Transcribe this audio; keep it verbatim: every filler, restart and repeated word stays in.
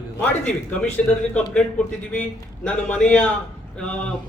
ಮಾಡಿದ್ದೀವಿ, ಕಮಿಷನರ್ಗೆ ಕಂಪ್ಲೇಂಟ್ ಕೊಟ್ಟಿದ್ದೀವಿ. ನನ್ನ ಮನೆಯ ಆ,